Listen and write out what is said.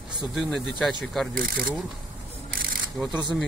Судинний дитячий кардіохірург. І от розумію.